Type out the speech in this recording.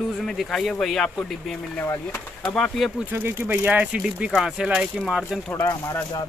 Loose में दिखाई है वही आपको डिब्बी मिलने वाली है। अब आप ये पूछोगे कि भैया ऐसी डिब्बी कहाँ से लाए कि मार्जिन थोड़ा हमारा ज़्यादा।